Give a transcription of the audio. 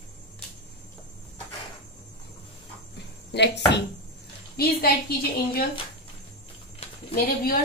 Let's see, please guide कीजिए angel मेरे viewers.